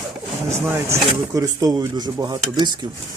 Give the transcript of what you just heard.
Не знаю, чи я використовую дуже багато дисків.